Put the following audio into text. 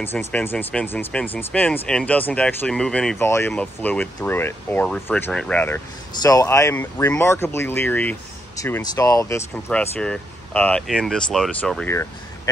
And spins and spins and spins and spins and doesn't actually move any volume of fluid through it, or refrigerant rather. So I am remarkably leery to install this compressor in this Lotus over here.